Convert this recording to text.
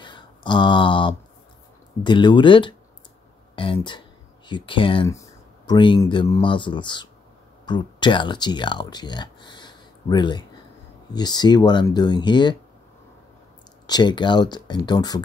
diluted, and you can bring the muscles brutality out. Yeah, really. You see what I'm doing here? Check out and don't forget.